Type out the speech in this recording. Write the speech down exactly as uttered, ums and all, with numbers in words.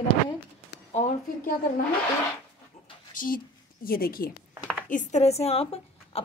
है। और फिर क्या करना है, एक चीज ये देखिए इस तरह से आप।